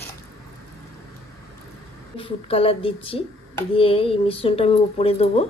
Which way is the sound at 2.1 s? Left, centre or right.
Centre.